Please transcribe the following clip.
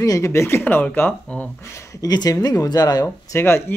중에 이게 몇 개가 나올까? 이게 재밌는 게 뭔지 알아요? 제가 이